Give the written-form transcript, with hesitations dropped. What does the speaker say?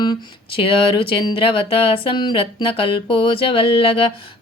చారుచంద్రవతాసం రత్నకల్పోజవల్లగ.